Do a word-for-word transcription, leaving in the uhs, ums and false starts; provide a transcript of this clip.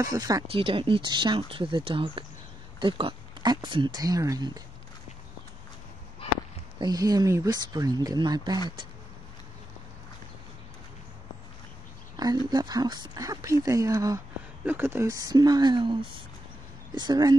Love the fact you don't need to shout with a dog. They've got excellent hearing. They hear me whispering in my bed. I love how happy they are. Look at those smiles. Is there any